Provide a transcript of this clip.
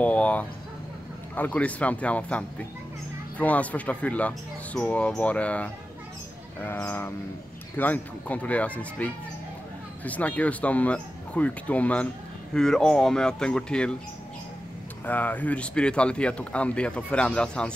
Var alkoholist fram till han var 50. Från hans första fylla så var det, kunde han inte kontrollera sin sprit. Så vi snackar just om sjukdomen, hur AA-möten går till, hur spiritualitet och andlighet har förändrat hans